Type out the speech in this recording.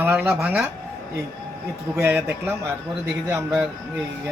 জানালাটা ভাঙা, এই এতটুকু দেখলাম। আর পরে দেখি যে আমরা এই।